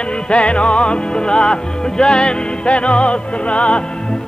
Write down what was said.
Gente nostra, gente nostra.